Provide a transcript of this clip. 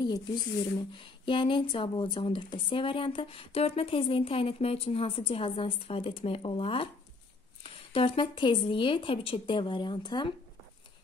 720. Yəni cavab olacaq 14-də C variantı. Döyürtmə tezliyini təyin etmək üçün hansı cihazdan istifadə etmək olar? Döyürtmə tezliyi təbii ki, D variantı.